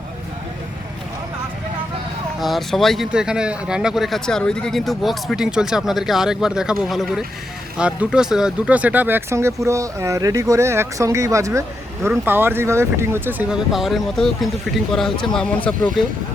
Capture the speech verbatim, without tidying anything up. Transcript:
আর সবাই কিন্তু এখানে রান্না করে খাচ্ছে। আর ওইদিকে কিন্তু বক্স ফিটিং চলছে, আপনাদেরকে আরেকবার দেখাবো ভালো করে। আর দুটো দুটো সেট একসঙ্গে পুরো রেডি করে একসঙ্গেই বাজবে। ধরুন পাওয়ার যেইভাবে ফিটিং হচ্ছে সেইভাবে পাওয়ারের মতো কিন্তু ফিটিং করা হচ্ছে মা মনসা প্রোকেও।